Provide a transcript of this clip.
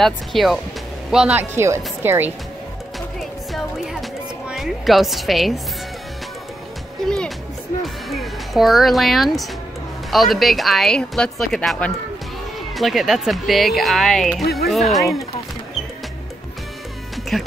That's cute. Well, not cute, it's scary. Okay, so we have this one. Ghost face. Give me it. It smells weird. Horrorland. Oh, the big eye. Let's look at that one. Look at, that's a big eye. Wait, where's the eye in the costume?